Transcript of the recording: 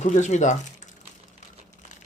풀겠습니다.